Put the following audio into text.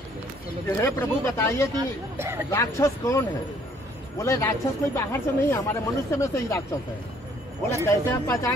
कि हे प्रभु बताइए कि राक्षस कौन है? बोले राक्षस कोई बाहर से नहीं है, हमारे मनुष्य में से ही राक्षस है। बोले कैसे हम पहचान?